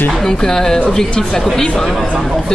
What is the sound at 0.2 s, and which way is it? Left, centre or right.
A woman's voice, centre.